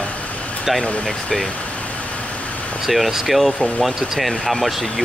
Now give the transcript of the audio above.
dyno the next day. I'll say on a scale from 1 to 10, how much did you